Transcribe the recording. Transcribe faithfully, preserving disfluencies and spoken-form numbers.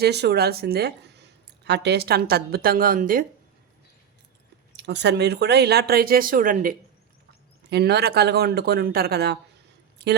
చేసి చూడాల్సిందే. ఆ టేస్ట్ అంత అద్భుతంగా ఉంది. ఒకసారి మీరు కూడా ఇలా ట్రై చేసి చూడండి. ఎన్నో రకాలుగా వండుకొని ఉంటారు కదా. ఇలా.